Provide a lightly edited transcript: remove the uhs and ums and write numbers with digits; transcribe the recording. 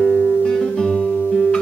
(no speech)